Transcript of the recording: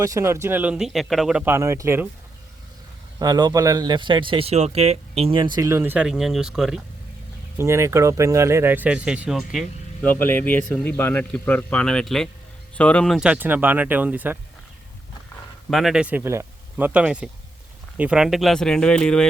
Position original ఉంది, ఎక్కడ కూడా పాన పెట్టలేరు. లోపల left side chassis okay, engine seal ఉంది సార్. ఇంజన్ చూసుకోర్రి, ఇంజన్ ఎక్కడ ఓపెన్ కాలే. Right side chassis okay, లోపల ఏబిఎస్ ఉంది. బానట్కి ఇప్పటివరకు పాన పెట్టలే. షోరూమ్ నుంచి వచ్చిన బానటే ఉంది సార్. బానట్ వేసి పిల్ల మొత్తం వేసి. ఈ ఫ్రంట్ గ్లాస్ 2020.